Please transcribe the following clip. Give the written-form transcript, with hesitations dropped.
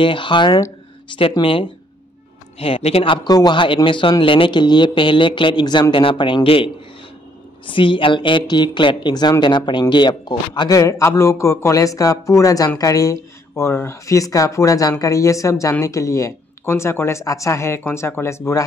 ये हर स्टेट में है, लेकिन आपको वहाँ एडमिशन लेने के लिए पहले क्लेट एग्ज़ाम देना पड़ेंगे, CLAT CLAT exam देना पड़ेंगे आपको। अगर आप लोगों को कॉलेज का पूरा जानकारी और फीस का पूरा जानकारी ये सब जानने के लिए कौन सा कॉलेज अच्छा है कौन सा कॉलेज बुरा।